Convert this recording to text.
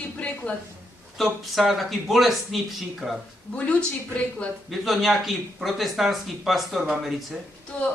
Приклад, To psal takový bolestný příklad. Болючий приклад. Byl to nějaký protestantský pastor v Americe. То